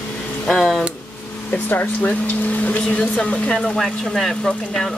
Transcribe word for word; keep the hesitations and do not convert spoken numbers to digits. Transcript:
Um, it starts with, I'm just using some candle wax from that broken down.